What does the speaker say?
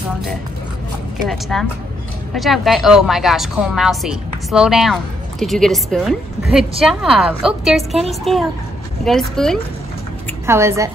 Going to give it to them. Good job, guy. Oh my gosh, Cole Mousy. Slow down. Did you get a spoon? Good job. Oh, there's Kenny's tail. You got a spoon? How is it?